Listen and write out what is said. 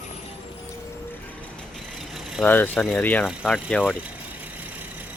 Rajasthani, Haryana, Kathiawadi.